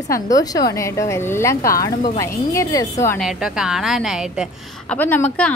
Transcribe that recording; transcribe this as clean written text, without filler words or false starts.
സന്തോഷമാണ് കേട്ടോ. എല്ലാം കാണുമ്പോൾ ഭയങ്കര രസമാണ് കേട്ടോ കാണാനായിട്ട്. അപ്പം നമുക്ക്